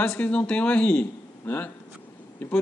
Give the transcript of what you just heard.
que eles não tenham RI, né? E por